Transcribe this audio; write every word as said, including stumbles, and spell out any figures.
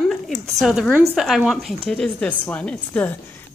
So the rooms that I want painted is this one. It's the